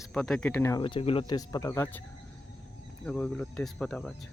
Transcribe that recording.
তেজপাতা কেটে নেওয়া হয়েছে। এগুলো তেজপাতা গাছ, দেখো এগুলো তেজপাতা গাছ।